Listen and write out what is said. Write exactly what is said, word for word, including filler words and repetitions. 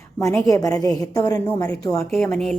ಮನೆಗೆ ಬರದೆ ಹೆತ್ತವರನ್ನೂ ಮರೆತು ಆಕೆಯ ಮನೆಯಲ್ಲಿ.